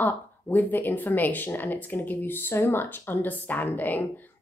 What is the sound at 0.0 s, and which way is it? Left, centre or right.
A woman's voice, left.